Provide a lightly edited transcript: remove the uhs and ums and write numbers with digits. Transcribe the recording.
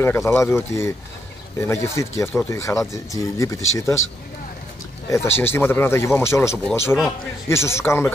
Να καταλάβει ότι να γευθεί και αυτό τη χαρά, τη λύπη της ήττας. Τα συναισθήματα πρέπει να τα γευόμαστε όλα στο ποδόσφαιρο. Ίσως τους κάνουμε.